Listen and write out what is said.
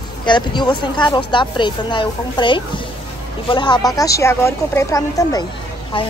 Que ela pediu uva sem caroço da preta, né? Eu comprei. E vou levar o abacaxi agora e comprei pra mim também. Aí.